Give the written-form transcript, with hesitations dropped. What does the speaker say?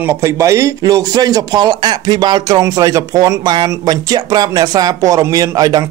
2023 លោកស្រីសុផល អភិបាលក្រុងស្រីសុភ័ណ្ឌ បានបញ្ជាក់ប្រាប់អ្នកសារព័ត៌មានឲ្យដឹង។